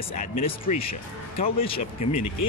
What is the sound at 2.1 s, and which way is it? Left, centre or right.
Speech, left.